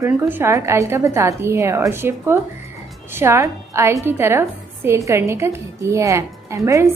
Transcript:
को शार्क आइल का बताती है और शिप को शार्क आइल की तरफ सेल करने का कहती है। एम्बर।